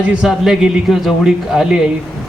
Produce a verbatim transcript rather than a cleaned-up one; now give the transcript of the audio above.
साधल्या गेली किंवा जवळीक आली आहे.